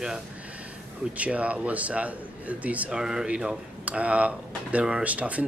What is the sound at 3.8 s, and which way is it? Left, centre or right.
Speech, right.